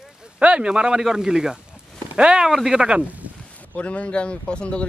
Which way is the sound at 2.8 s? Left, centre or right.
Centre.